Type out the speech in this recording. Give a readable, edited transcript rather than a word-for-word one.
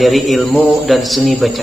Ilmu dan seni baca.